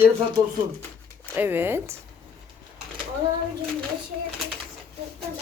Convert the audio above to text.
Yarım saat olsun. Evet. Oğlum ne şey yapıyorsun?